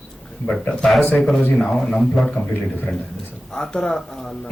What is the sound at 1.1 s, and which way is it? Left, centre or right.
A man's voice, centre.